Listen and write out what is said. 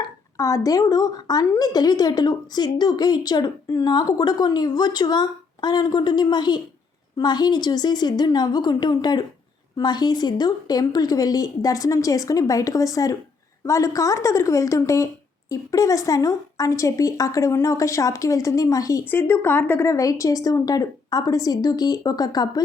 ఆ దేవుడు అన్ని తెలివితేటలు సిద్ధుకే ఇచ్చాడు, నాకు కూడా కొన్ని ఇవ్వొచ్చుగా అని అనుకుంటుంది మహి. మహిని చూసి సిద్ధు నవ్వుకుంటూ ఉంటాడు. మహి సిద్ధు టెంపుల్కి వెళ్ళి దర్శనం చేసుకుని బయటకు వస్తారు. వాళ్ళు కార్ దగ్గరకు వెళ్తుంటే ఇప్పుడే వస్తాను అని చెప్పి అక్కడ ఉన్న ఒక షాప్కి వెళ్తుంది మహి. సిద్ధు కార్ దగ్గర వెయిట్ చేస్తూ ఉంటాడు. అప్పుడు సిద్ధుకి ఒక కపుల్.